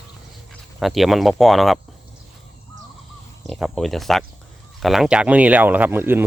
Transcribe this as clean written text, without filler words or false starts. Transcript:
หาเตียมันบ่พอเนาะครับ นี่ครับเอาไปจะซัก ก็หลังจากมื้อนี้แล้วล่ะครับมื้ออื่น